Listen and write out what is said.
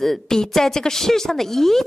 比在这个世上的一。